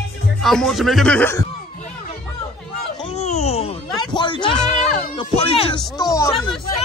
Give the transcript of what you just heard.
I'm more Jamaican than him. Hold on. The party just started.